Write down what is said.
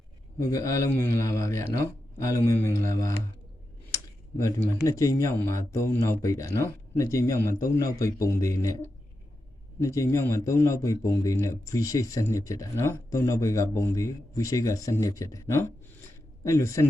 ဟုတ်ကဲ့အားလုံးမင်္ဂလာပါဗျနော်အားလုံးမင်္ဂလာပါ။ဒီမှာနှစ်ကြိမ်မြောက်မှာ3နောက်ပိတ်တာနော်နှစ်ကြိမ်မြောက်မှာ3နောက်ပိတ်ပုံသေးနဲ့နှစ်ကြိမ်မြောက်မှာ3နောက်ပိတ်ပုံသေးနဲ့ V shape 12ဖြစ်တာနော်3နောက်ပိတ်ကပုံသေး V shape က12ဖြစ်တယ်နော်အဲ့လို12။